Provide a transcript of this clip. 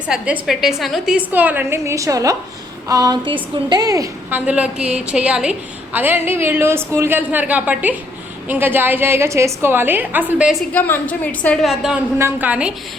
సర్దేసి పెట్టేశాను. తీసుకోవాలండి మీషోలో, తీసుకుంటే అందులోకి చెయ్యాలి. అదే అండి, వీళ్ళు స్కూల్కి వెళ్తున్నారు కాబట్టి ఇంకా జాయి జాయిగా చేసుకోవాలి. అసలు బేసిక్గా మంచం ఇటు సైడ్ వేద్దాం అనుకున్నాం, కానీ